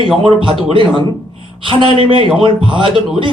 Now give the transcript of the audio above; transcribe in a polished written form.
영을 받은 우리는, 하나님의 영을 받은 우리.